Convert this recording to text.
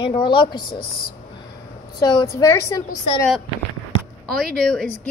And or locusts. So it's a very simple setup. All you do is